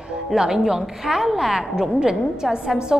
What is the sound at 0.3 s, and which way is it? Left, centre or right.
A woman's voice, centre.